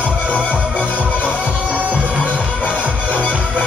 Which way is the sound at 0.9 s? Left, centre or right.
Right.